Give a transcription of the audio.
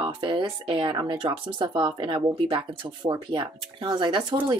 Office and I'm gonna drop some stuff off and I won't be back until 4 p.m. And I was like, that's totally